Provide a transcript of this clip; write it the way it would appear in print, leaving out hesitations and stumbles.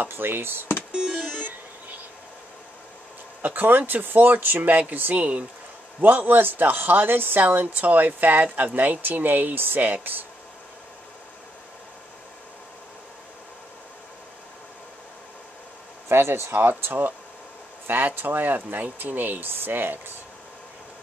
Please. According to Fortune magazine, what was the hottest selling toy fad of 1986? Fastest hot fad toy of 1986.